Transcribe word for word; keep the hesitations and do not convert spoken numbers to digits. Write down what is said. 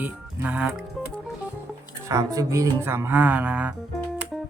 นะฮะ สามสิบวิถึง สามสิบห้า นะฮะ